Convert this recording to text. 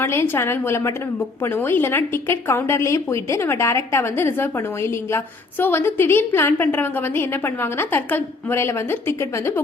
Online channel மூலம் மட்டும் நம்ம புக் பண்ணுவோம். இல்லைனா டிக்கெட் கவுண்டர்லேயே போயிட்டு நம்ம டேரெக்டாக வந்து ரிசர்வ் பண்ணுவோம் இல்லைங்களா? ஸோ வந்து திடீர்னு பிளான் பண்ணுறவங்க வந்து என்ன பண்ணுவாங்கன்னா தட்கல் முறையில் வந்து டிக்கெட் வந்து புக்